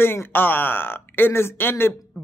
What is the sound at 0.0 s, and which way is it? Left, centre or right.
Speech, left.